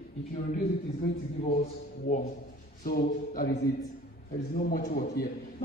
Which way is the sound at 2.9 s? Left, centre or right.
Left.